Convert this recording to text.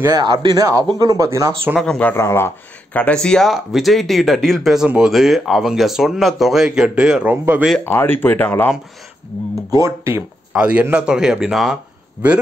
அப்படின்னு அவங்களும் பார்த்தீங்கன்னா சுணக்கம் காட்டுறாங்களாம். கடைசியாக விஜய் டிவிட்ட டீல் பேசும்போது அவங்க சொன்ன தொகையை கேட்டு ரொம்பவே ஆடி போயிட்டாங்களாம் கோட் டீம். அது என்ன தொகை அப்படின்னா வெறும்